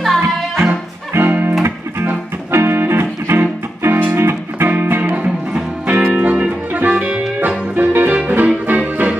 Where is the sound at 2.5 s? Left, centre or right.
Right.